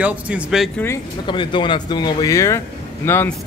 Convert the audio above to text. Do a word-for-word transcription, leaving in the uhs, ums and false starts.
Gelbstein's Bakery. Look how many donuts doing over here. Non.